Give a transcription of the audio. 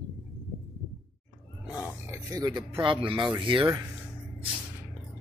Well, I figured the problem out here.